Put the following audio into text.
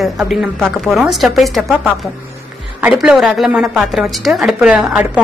அப்படின்னு நம்ம பார்க்க போறோம். ஸ்டெப் பை ஸ்டெப்பா பார்ப்போம். அடுப்புல ஒரு அகலமான பாத்திரம் வச்சுட்டு அடுப்பு.